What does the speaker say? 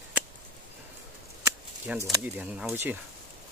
先软一点，拿回去。